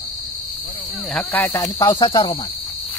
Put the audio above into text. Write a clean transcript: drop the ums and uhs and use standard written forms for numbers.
ह्या काय आणि पावसाचा रोमाल.